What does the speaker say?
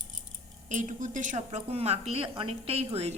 এইটুকুতে সব রকম মাখলে অনেকটাই হয়ে যায়।